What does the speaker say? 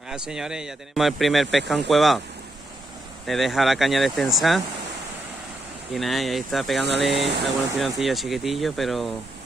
Ah, señores, ya tenemos el primer pescado encuevado. Le deja la caña destensar. Y nada, y ahí está pegándole algunos tironcillos chiquitillos, pero